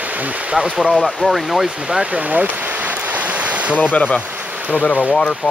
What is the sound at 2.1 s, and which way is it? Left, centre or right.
Speech, right.